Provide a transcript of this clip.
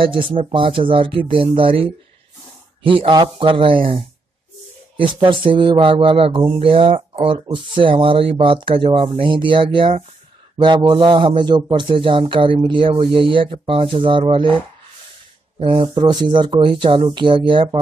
जिसमें 5,000 की देनदारी ही आप कर रहे हैं। इस पर सिविल विभाग वाला घूम गया और उससे हमारी बात का जवाब नहीं दिया गया। वह बोला, हमें जो ऊपर से जानकारी मिली है वो यही है कि 5,000 वाले प्रोसीजर को ही चालू किया गया है।